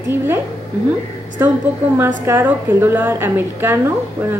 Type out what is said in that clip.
Está un poco más caro que el dólar americano. Bueno,